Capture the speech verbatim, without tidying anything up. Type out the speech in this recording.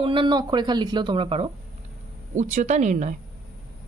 অন্যান্য অক্ষরেখা লিখলেও তোমরা পারো। উচ্চতা নির্ণয়।